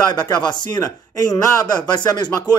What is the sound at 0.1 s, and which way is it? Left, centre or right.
Speech, centre.